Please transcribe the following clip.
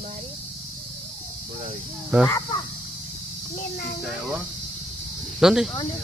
¿Ah? ¿Dónde?